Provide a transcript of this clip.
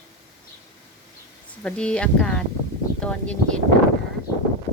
สวัสดีอากาศตอนเย็นๆนะคะ